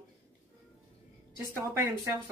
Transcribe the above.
Just all by themselves.